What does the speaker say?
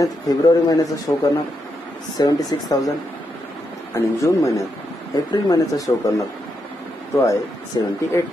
फेब्रुवारी महिन्याचा शो करणार 76,000 आणि जून महिन्यात एप्रिल महिन्याचा शो करणार तो आहे 78.